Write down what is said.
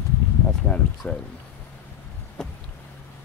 That's kind of exciting.